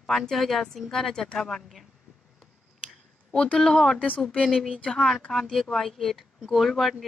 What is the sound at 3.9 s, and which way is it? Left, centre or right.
Speech, left.